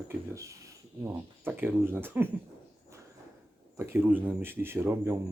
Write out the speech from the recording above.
Takie wiesz, no, takie różne myśli się robią.